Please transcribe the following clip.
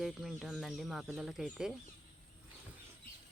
Excitement ఉందండి మా పిల్లలకైతే.